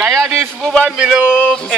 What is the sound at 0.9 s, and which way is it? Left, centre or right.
Speech, centre.